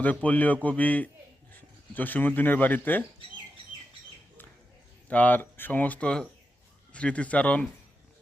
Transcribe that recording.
আমাদের পল্লীয় কবি জসীমউদ্দীনের বাড়িতে তার সমস্ত স্মৃতিচারণ।